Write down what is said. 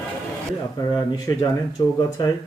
আপনারা নিশ্চয়ই জানেন চৌগাছায়।